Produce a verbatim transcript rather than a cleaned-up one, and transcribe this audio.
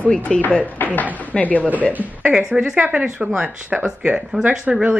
Sweet tea, but you know, maybe a little bit. Okay, so we just got finished with lunch. That was good. It was actually really